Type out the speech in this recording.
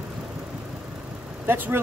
That's really